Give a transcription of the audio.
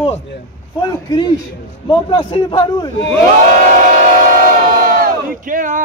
Foi o Cris. Mão pra cima e barulho. E quem?